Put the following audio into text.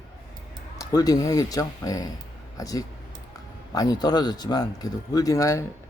홀딩 해야겠죠. 예, 아직 많이 떨어졌지만 그래도 홀딩할